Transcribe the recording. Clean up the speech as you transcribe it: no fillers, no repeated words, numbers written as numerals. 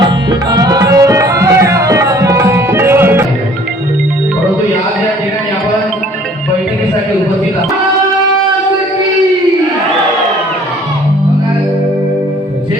परंतु आज या ठिकाणी आपण बैठकीसाठी उपस्थित आहोत. जे.